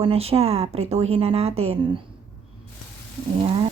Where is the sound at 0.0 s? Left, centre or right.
Right.